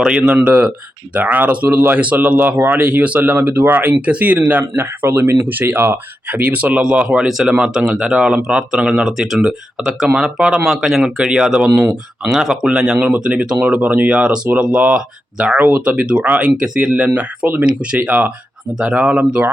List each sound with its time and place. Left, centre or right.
0.2 s speech: right
3.3 s speech: right; by 7.3 s centre
7.3 s speech: centre; by 12.3 s right
12.3 s speech: centre